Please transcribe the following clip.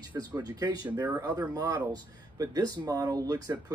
Physical education. There are other models, but this model looks at